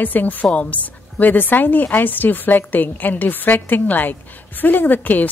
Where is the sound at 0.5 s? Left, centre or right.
Left.